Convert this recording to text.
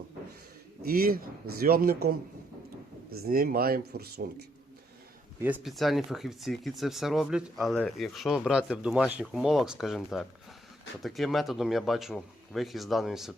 І зйомником знімаємо форсунки. Є спеціальні фахівці, які це все роблять, але якщо брати в домашніх умовах, скажімо так, то таким методом я бачу вихід з даної ситуації.